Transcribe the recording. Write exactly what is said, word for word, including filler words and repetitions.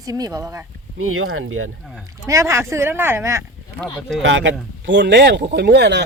สิมีบ่บ่กะ มีอยู่หันเบียน แม่ผักซื้อน้ำลายเลยแม่ เฮาไปซื้อ กากะพูนแรงผู้ค่อยเมื่อนะ